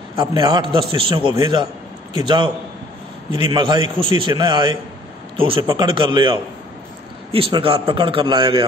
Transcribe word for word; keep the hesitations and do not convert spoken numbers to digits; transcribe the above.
अपने आठ दस शिष्यों को भेजा कि जाओ, यदि मघाई खुशी से न आए तो उसे पकड़ कर ले आओ। इस प्रकार पकड़ कर लाया गया।